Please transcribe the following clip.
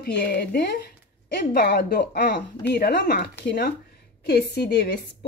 Piede e vado a dire alla macchina che si deve spostare.